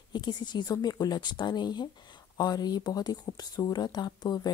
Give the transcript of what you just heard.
ये किसी चीज़ों में उलझता नहीं है और ये बहुत ही खूबसूरत आप।